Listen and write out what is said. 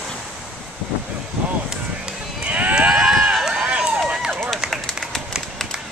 Oh, nice. Yeah! That's a Dorsey.